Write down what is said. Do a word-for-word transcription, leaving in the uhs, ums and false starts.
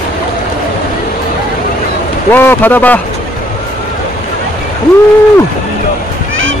와, 바다 봐. 우!